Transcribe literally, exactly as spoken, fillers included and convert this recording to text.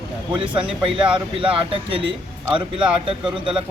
पोलिसांनी पहिल्या आरोपीला अटक केली. आरोपीला अटक करून त्याला.